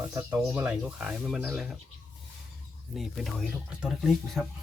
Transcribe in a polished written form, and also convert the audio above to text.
ถ้าโตเมื่อไหร่ก็ขายไม่มันนั้นเลยครับ นี่เป็นหอยลูกตัวเล็กๆนะครับ